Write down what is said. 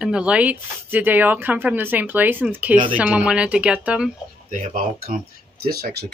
And the lights, did they all come from the same place in case someone wanted to get them? They have all come. This actually